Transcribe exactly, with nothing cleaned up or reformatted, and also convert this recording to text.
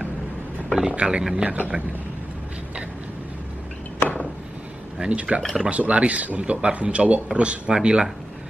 Beli kalengannya agak banyak. Nah, ini juga termasuk laris untuk parfum cowok rose vanilla.